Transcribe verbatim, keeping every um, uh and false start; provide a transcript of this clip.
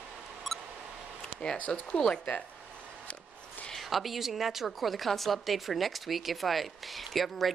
Yeah, so it's cool like that. So, I'll be using that to record the console update for next week if I if you haven't read.